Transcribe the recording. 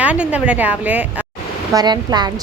ഞാൻ ഇന്നിവിടെ രാവിലെ വരാൻ പ്ലാൻ.